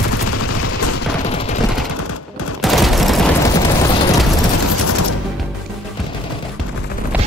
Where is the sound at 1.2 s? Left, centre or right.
Centre.